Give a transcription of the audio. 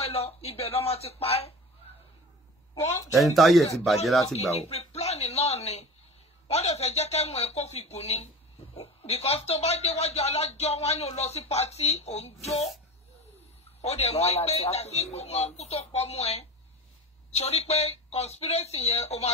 Ẹ lọ ibẹ̀ lọ́ máa ti pa ẹ́. Ẹni táyé ẹ̀ ti bàjẹ́ láti gbà ó. Pre-planning náà ni wọ́n dẹ̀ fẹ́ jẹ́ kẹ́wọ̀n ẹ̀ kó fi gùn ni, because tó bá déwájú alájọ́ wọn á ní o lọ sí party, ò ń jó, ó dẹ̀ mọ̀ pé dàbí ìgbòmọ̀ ọkú tó pọ̀ mọ́ ẹ sórí pé conspiracy yẹn o máa.